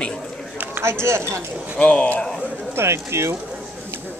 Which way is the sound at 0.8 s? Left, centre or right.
Right.